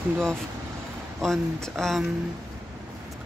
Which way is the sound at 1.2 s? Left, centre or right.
Centre.